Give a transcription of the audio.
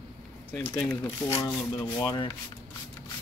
Same thing as before, a little bit of water.